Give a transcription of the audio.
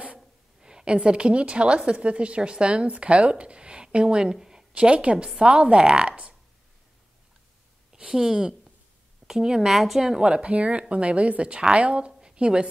And said, "Can you tell us if this is your son's coat?" And when Jacob saw that, can you imagine what a parent, when they lose a child, he was